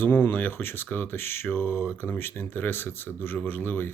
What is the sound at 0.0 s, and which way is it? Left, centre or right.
Speech, left.